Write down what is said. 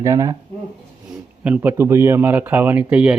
મજાના. અને પતુભાઈએ અમારા ખાવાની તૈયારી.